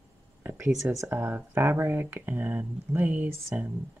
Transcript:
pieces of fabric and lace and